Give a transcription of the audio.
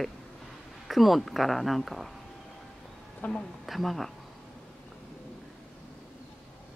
雲からなんか玉が。